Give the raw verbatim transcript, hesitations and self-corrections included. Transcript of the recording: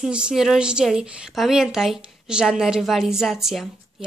Nic nie rozdzieli. Pamiętaj, żadna rywalizacja.